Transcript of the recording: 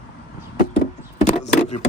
Закріпив.